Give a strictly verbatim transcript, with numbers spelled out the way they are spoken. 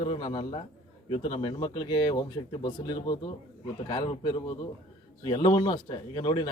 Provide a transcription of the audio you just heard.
ನಾನಲ್ಲ. ಇವತ್ತು ನಮ್ಮ ಹೆಣ್ಮಕ್ಳಿಗೆ ಓಂ ಶಕ್ತಿ ಬಸ್ಸಲ್ಲಿರ್ಬೋದು, ಇವತ್ತು ಕಾರ್ಯರೂಪ ಇರ್ಬೋದು, ಸೊ ಎಲ್ಲವನ್ನೂ ಅಷ್ಟೇ. ಈಗ ನೋಡಿ.